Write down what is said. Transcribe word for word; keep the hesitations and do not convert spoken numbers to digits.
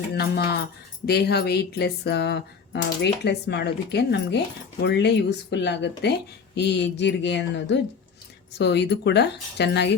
ನಮ್ಮ ದೇಹ weightless weightless ಮಾಡೋದಕ್ಕೆ ನಮಗೆ ಒಳ್ಳೆ ಯೂಸ್ಫುಲ್ ಆಗುತ್ತೆ ಈ ಜೀರಿಗೆ ಅನ್ನೋದು. ಸೊ ಇದು ಕೂಡ ಚೆನ್ನಾಗಿ.